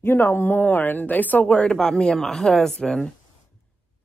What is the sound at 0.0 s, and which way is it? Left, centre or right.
Speech, left.